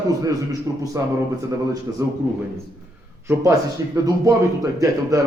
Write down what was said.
Знизу між корпусами робиться невеличка заокругленість. Щоб пасічник не довбав і тут як дятел дерево.